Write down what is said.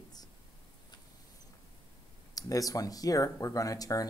This one here, we're going to turn